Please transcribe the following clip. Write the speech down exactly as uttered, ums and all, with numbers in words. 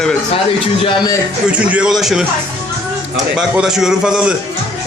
Evet. Hadi üçüncü Ahmet. Üçüncüye kodaşını. Bak o da şu görün fazlalı.